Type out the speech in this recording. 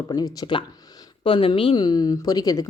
பண்ணி வச்சுக்கலாம். இப்போ அந்த மீன் பொரிக்கிறதுக்கு.